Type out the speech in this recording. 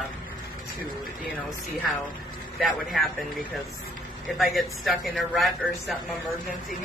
To, you know, see how that would happen, because if I get stuck in a rut or something emergency